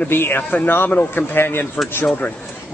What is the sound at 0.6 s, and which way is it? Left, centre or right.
Speech, left.